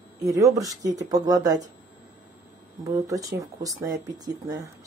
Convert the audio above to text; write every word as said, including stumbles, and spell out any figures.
И ребрышки эти поглодать будут очень вкусные, аппетитные.